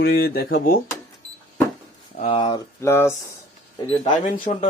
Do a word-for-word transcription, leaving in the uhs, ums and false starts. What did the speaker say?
করে দেখাবো। আর প্লাস এই যে ডাইমেনশনটা।